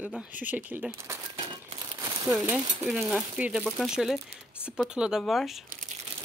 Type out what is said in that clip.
Da şu şekilde. Böyle ürünler. Bir de bakın şöyle spatula da var.